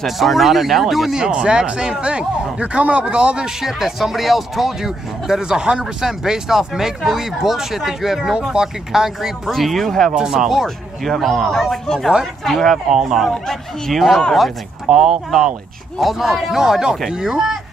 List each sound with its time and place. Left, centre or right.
0.0 s speech: centre
1.1 s speech: centre
3.6 s speech: centre
9.5 s speech: centre
10.1 s speech: centre
13.3 s speech: centre
14.9 s speech: centre